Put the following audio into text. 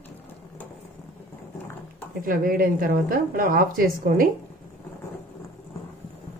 ఇట్లా వేడైన తర్వాత మనం ఆఫ్ చేసుకొని.